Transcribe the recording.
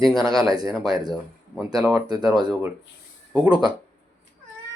धिंगाणा घालायचं आहे ना बाहेर जाऊन, म्हणून त्याला वाटतं दरवाजा उघड. उघडू का?